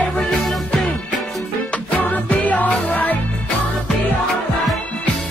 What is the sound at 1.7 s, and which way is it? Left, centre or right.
Music, left.